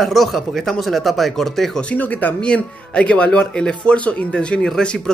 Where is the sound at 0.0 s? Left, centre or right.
Centre.